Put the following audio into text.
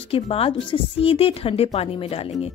उसके बाद उसे सीधे ठंडे पानी में डालेंगे।